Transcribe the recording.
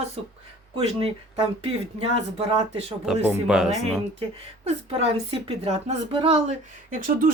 Кожні там півдня збирати, щоб були всі бомбезно. маленькі. Ми збираємо всі підряд. Назбирали. Якщо дуже